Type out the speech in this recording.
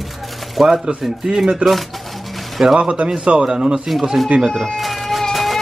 4 centímetros. Pero abajo también sobran unos 5 centímetros.